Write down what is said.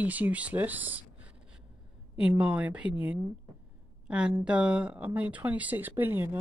He's useless, in my opinion. And I mean, 26 billion.